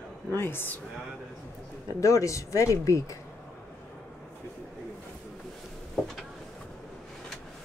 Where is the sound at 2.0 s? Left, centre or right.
Left.